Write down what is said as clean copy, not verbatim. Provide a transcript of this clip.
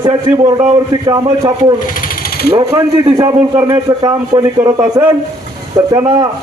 पक्षाची बोर्डावरती कामं छापून लोकांची दिशाभूल करण्याचं काम कोणी करत असेल तर त्यांना.